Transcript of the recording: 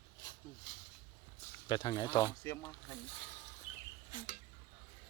ไปทางไหนต่อ เสียมมา